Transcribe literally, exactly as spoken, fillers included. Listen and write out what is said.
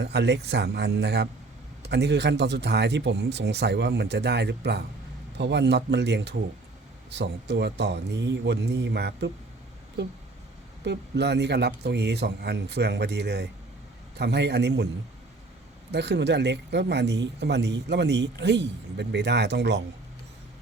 อันเล็ก สาม อันนะครับ อันนี้คือขั้นตอนสุดท้ายที่ผมสงสัยว่าเหมือนจะได้หรือเปล่า เพราะว่าน็อตมันเรียงถูก สอง ตัวต่อนี้วนนี่มาปุ๊บ ปุ๊บ ปุ๊บแล้วอันนี้ก็รับตรงนี้ สอง อันเฟืองพอดีเลย ทำให้อันนี้หมุน แล้วขึ้นมาด้วยอันเล็กแล้วมานี้แล้วมานี้แล้วมานี้เฮ้ยเป็นไปได้ต้องลอง